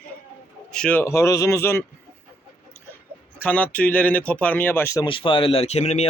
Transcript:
Şu horozumuzun kanat tüylerini koparmaya başlamış fareler, kemirmeye.